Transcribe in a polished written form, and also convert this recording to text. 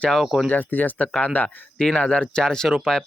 आवक होऊन जास्तीत जास्त कांदा 3400 रुपये.